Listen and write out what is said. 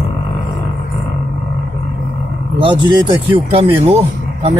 Lado direito aqui o camelô.